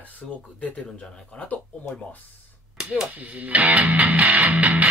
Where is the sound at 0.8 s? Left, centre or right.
Left.